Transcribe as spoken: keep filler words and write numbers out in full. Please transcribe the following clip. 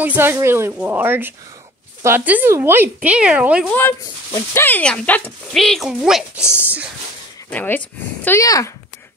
He's like really large, but this is way bigger. Like what? Like damn, that's a big witch. Anyways, so yeah.